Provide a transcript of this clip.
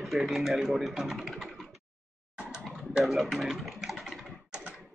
Trading algorithm development.